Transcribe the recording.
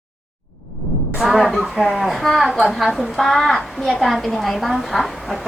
สวัสดีค่ะ ค่ะ ก่อนทานคุณป้ามีอาการเป็นยังไงบ้างคะ อา